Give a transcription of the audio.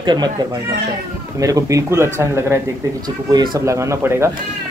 कर मत कर भाई, मत कर। मेरे को बिल्कुल अच्छा नहीं लग रहा है देखते कि चीकू को ये सब लगाना पड़ेगा।